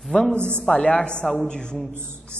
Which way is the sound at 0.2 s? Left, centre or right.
Left.